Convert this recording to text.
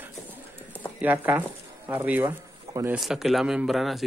Y acá arriba con esta que es la membrana, ¿sí?